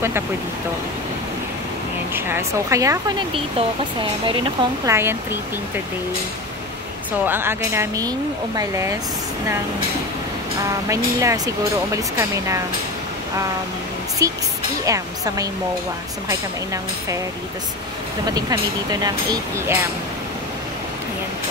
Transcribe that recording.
Punta po dito. Ayan siya. So, kaya ako nandito kasi mayroon akong client tripping today. So, ang aga naming umalis ng Manila. Siguro umalis kami ng 6 a.m. sa may MOA. Sumakay kami ng ferry. Tapos, dumating kami dito ng 8 a.m. Ayan po.